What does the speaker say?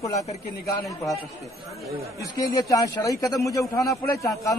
को ला करके निगाह नहीं पड़ा सकते। इसके लिए चाहे शरई कदम मुझे उठाना पड़े, चाहे कानून।